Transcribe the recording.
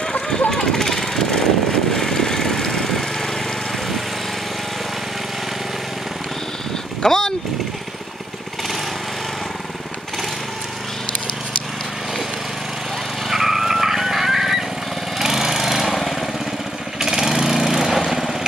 Come on.